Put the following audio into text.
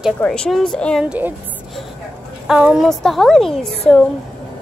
Decorations, and it's almost the holidays, so.